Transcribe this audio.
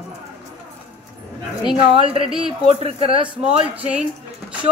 நீங்கள் ஆல்ரெடி போட்டிருக்கிற small chain.